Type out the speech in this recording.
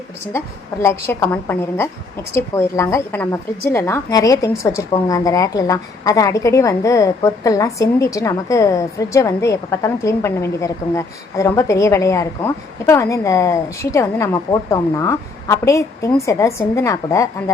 பிடிச்சிருந்தா ஒரு like, share, comment பண்ணிடுங்க. நெக்ஸ்ட்டு போயிடலாங்க. இப்போ நம்ம ஃப்ரிட்ஜிலலாம் நிறைய திங்ஸ் வச்சுருப்போங்க அந்த ரேக்லலாம். அதை அடிக்கடி வந்து பொருட்கள்லாம் சிந்திட்டு நமக்கு ஃப்ரிட்ஜை வந்து எப்போ பார்த்தாலும் க்ளீன் பண்ண வேண்டியதாக இருக்குங்க. அது ரொம்ப பெரிய வேலையாக இருக்கும். இப்போ வந்து இந்த ஷீட்டை வந்து நம்ம போட்டோம்னா அப்படியே திங்ஸ் ஏதாவது சிந்துனா கூட அந்த